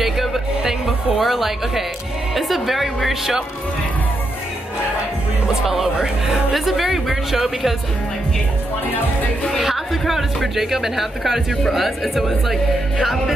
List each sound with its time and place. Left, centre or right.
0.0 s music: centre
2.3 s speech: centre
5.7 s speech: centre
9.6 s speech: centre